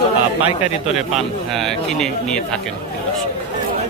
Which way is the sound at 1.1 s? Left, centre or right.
Centre.